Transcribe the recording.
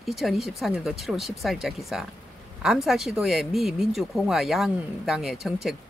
2024년도 7월 14일자 기사. 암살 시도에 미 민주공화 양당의 정책.